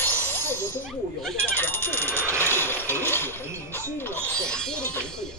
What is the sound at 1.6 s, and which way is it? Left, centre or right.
Telephone bell ringing, left.